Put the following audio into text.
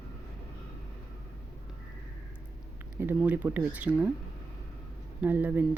இதை மூடி போட்டு வச்சுருங்க. நல்லா வெந்து.